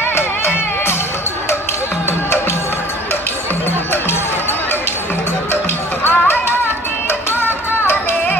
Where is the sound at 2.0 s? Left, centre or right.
Left.